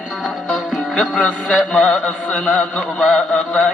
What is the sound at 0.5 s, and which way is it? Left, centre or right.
Music, centre.